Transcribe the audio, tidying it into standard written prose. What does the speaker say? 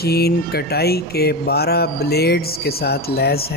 Machine कटाई के 12 blades के साथ लैस है।